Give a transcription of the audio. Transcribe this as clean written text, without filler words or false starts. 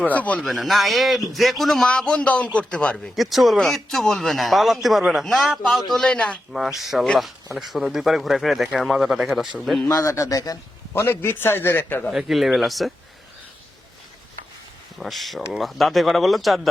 কিচ্ছু বলবে না, না এ যে কোনো মা বোন দহন করতে পারবে, কিচ্ছু বলবে না, কিচ্ছু বলবে না, পা লাত্তি মারবে না, না পাও তোলে না। মাশাআল্লাহ, অনেক সুন্দর। দুই পারে ঘুরে ফিরে দেখে আর মাজাটা দেখে দর্শকদের। মাজাটা দেখেন, অনেক বিগ সাইজের একটা গাছ, একই লেভেল আছে মাশাআল্লাহ। দাঁতে কটা বললাম? চার।